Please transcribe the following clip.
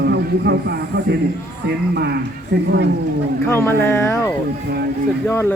เข้าหูเข้าตาเข้าจมูก เซนมา เซนมา เข้ามาแล้ว สุดยอดเลย.